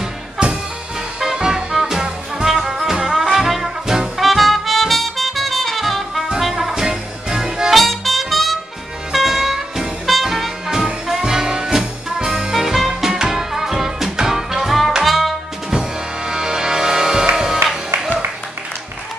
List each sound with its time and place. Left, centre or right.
0.4 s music: right
4.2 s music: centre
6.7 s music: centre
7.7 s music: centre
15.7 s music: centre